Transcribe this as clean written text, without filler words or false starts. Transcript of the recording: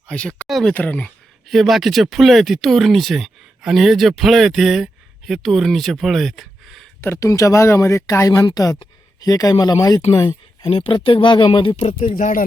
असे काय मित्रांनो, हे बाकीचे फुलं आहेत ती तोरणीचे आणि हे जे फळं आहेत हे हे तोरणीचे फळं आहेत. तर तुमच्या भागामध्ये काय म्हणतात हे काय मला माहीत नाही आणि प्रत्येक भागामध्ये प्रत्येक झाडाला.